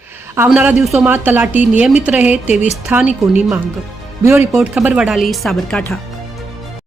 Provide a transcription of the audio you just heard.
આવનારા દિવસોમાં તલાટી નિયમિત રહે તેવી સ્થાનિકોની માંગ. બ્યુરો રિપોર્ટ, ખબર વડાલી, સાબરકાંઠા.